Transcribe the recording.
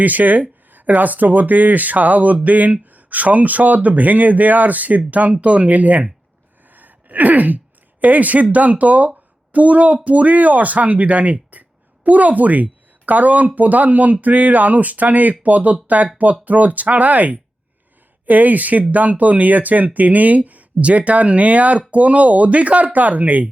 20-এ রাষ্ট্রপতি শাহাবুদ্দিন সংসদ ভেঙে দেওয়ার সিদ্ধান্ত নিলেন। এই সিদ্ধান্ত পুরোপুরি অসাংবিধানিক, পুরোপুরি। কারণ প্রধানমন্ত্রীর আনুষ্ঠানিক পদত্যাগপত্র ছাড়াই এই সিদ্ধান্ত নিয়েছেন তিনি, যেটা নেয়ার কোনো অধিকার তার নেই।